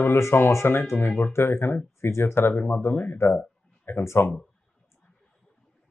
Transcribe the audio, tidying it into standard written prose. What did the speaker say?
বললো সমস্যা নেই, তুমি ভর্তি হও এখানে, ফিজিওথেরাপির মাধ্যমে এটা এখন সম্ভব।